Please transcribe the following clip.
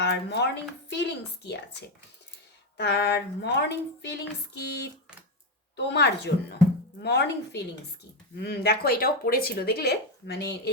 Morning feelings কি আছে? তার মর্নিং ফিলিংস কি তোমার জন্য? মর্নিং ফিলিংস কি? দেখো, এটাও পড়েছিল, দেখলে? মানে।